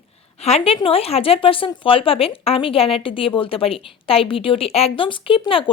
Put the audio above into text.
100 নয়, 1000% ফল পাবেন, আমি গ্যারান্টি দিয়ে বলতে পারি। তাই ভিডিওটি একদম স্কিপ না করে।